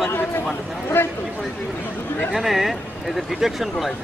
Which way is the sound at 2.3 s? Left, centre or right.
Centre.